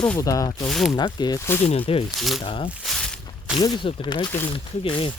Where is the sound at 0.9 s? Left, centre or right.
Left.